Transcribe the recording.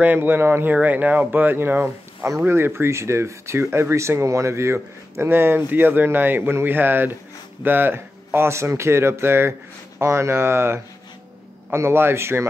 Rambling on here right now, but you know, I'm really appreciative to every single one of you. And then the other night when we had that awesome kid up there on the live stream.